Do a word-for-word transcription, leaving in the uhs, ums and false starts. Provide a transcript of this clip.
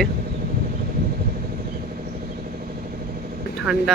ঠান্ডা।